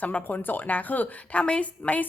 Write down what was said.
สำหรับคนโสดนะคือถ้าไม่